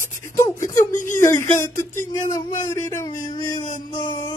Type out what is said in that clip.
No, no, mi vida, hija de tu chingada madre, era mi vida, no.